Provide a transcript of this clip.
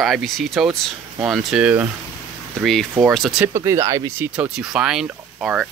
IBC totes, 1, 2, 3, 4. So typically the IBC totes you find are